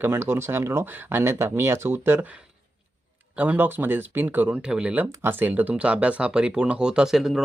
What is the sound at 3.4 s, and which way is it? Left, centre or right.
Speech, right.